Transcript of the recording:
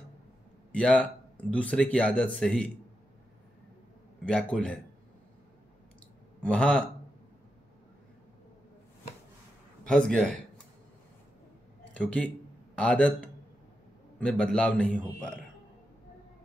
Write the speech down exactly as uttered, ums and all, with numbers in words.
या दूसरे की आदत से ही व्याकुल है, वहाँ फंस गया है, क्योंकि आदत में बदलाव नहीं हो पा रहा।